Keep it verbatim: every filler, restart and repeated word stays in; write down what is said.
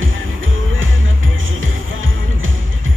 And blow in a bushel of fun.